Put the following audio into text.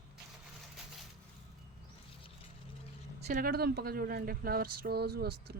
చిలకడ దుంపక చూడండి, ఫ్లవర్స్ రోజు వస్తున్నాయి.